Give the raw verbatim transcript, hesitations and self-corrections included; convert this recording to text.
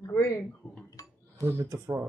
Green. Kermit the Frog.